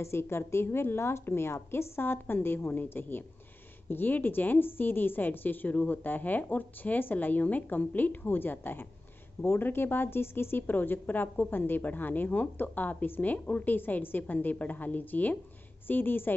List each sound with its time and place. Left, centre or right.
0.0 s a woman's voice: left